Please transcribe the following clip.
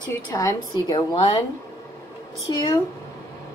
2 times. So you go 1, 2.